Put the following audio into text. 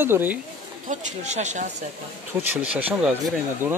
Дорӣ? То 46 ҳаст. То 46 размер ина дорам.